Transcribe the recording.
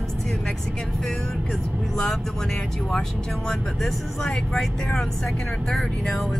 To Mexican food, because we love the Wenatchee, Washington one, but this is like right there on 2nd or 3rd, you know.